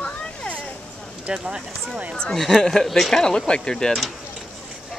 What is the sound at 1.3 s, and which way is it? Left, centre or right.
Speech, centre.